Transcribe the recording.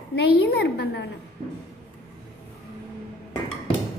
നെയ്യ് നിർബന്ധമാണ്.